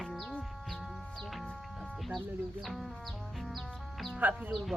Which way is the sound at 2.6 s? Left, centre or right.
Centre.